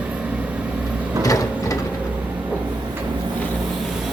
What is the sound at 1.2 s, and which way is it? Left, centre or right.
Printer, left.